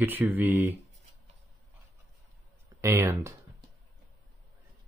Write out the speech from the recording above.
Pikachu V and.